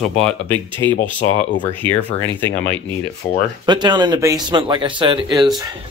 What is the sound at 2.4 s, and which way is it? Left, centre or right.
Speech, centre.